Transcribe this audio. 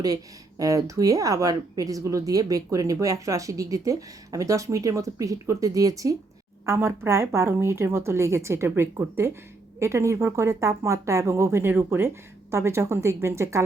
করে ধুয়ে আবার পেটিসগুলো দিয়ে বেক করে নেব 180 ডিগ্রিতে। আমি 10 মিনিটের মতো প্রিহিট করতে দিয়েছি। আমার প্রায় 12 মিনিটের মতো লেগেছে এটা বেক করতে। এটা নির্ভর করে তাপমাত্রা এবং ওভেনের উপরে। তবে যখন দেখবেন যে